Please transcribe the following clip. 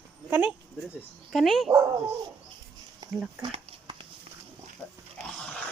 Kani? Kani? Hala ka.